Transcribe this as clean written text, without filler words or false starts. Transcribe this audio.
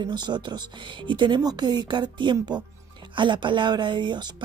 Nosotros y tenemos que dedicar tiempo a la palabra de Dios.